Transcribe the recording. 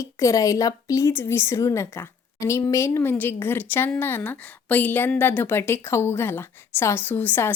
करायला प्लीज विसरू नका. आणि मेन म्हणजे घरच्यांना ना पहिल्यांदा धपाटे खाऊ घाला. सासू.